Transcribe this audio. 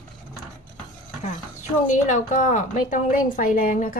ค่ะ ช่วงนี้เราก็ไม่ต้องเร่งไฟแรงนะคะ